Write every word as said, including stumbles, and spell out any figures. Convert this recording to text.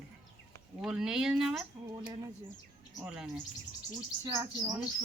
ওল নেই না আবার? ওল এনেছে। ওল এনেছে। উচ্ছে আছে অনেক।